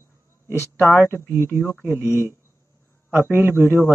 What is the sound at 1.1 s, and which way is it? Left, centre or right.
Speech, right.